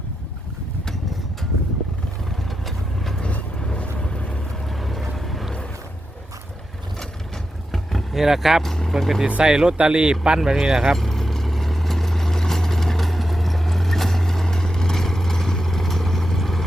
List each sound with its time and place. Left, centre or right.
2.6 s vehicle: centre
3.6 s vehicle: centre
4.7 s boat: centre
7.7 s vehicle: centre
8.6 s vehicle: centre
8.9 s speech: centre
9.2 s speech: centre
10.9 s vehicle: centre